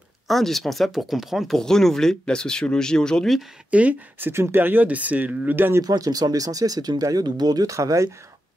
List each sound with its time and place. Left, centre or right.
0.3 s speech: centre
3.7 s speech: centre
4.3 s speech: right
5.8 s speech: right